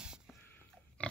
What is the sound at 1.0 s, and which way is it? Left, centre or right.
Pig, centre.